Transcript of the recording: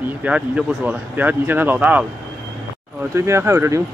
比亚迪就不说了，比亚迪现在老大了。对面还有这零。